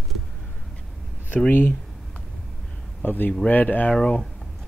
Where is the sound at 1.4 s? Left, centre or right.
Left.